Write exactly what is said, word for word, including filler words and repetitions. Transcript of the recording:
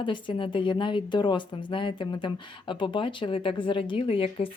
Радості надає навіть дорослим. Знаєте, ми там побачили, так зраділи, якесь.